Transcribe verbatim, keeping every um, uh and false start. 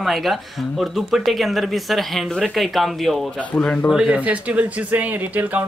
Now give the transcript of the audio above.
आएगा। और दुपट्टे के अंदर भी सर हैंडवर्क का ही काम दिया होगा। Full handwork ये फेस्टिवल चीजें हैं, ये रिटेल काउंटर।